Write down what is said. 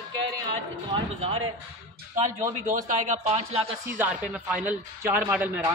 कह रहे हैं आज इतवार बाजार है, कल जो भी दोस्त आएगा 5,80,000 रुपये में फाइनल 4 मॉडल मेहरान।